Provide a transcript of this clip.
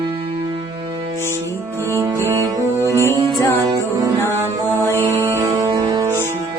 সে কি কেবলই যাতনাময়? সে।